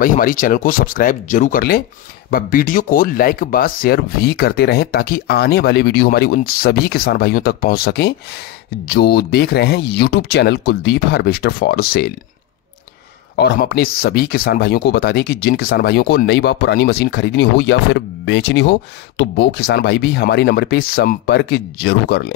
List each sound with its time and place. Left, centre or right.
0.0 s speech: left
13.4 s speech: left